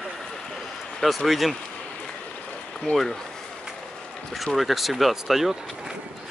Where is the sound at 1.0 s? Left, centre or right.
Centre.